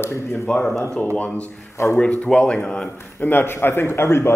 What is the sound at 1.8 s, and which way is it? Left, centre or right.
Speech, left.